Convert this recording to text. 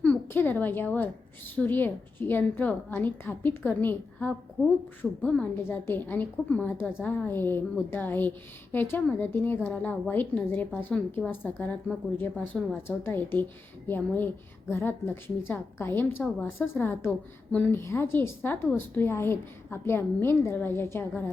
मुख्य दरवाजावर सूर्य यंत्र आणि स्थापित करणे हा खूप शुभ मानले जाते आणि खूप महत्त्वाचा आहे मुद्दा आहे. याच्या मदतीने घराला वाईट नजरेपासून किंवा सकारात्मक ऊर्जेपासून वाचवता येते. यामुळे घरात लक्ष्मीचा कायमचा वासच राहतो. म्हणून ह्या जे 7 वस्तू आहेत आपल्या मेन दरवाजाच्या घरात.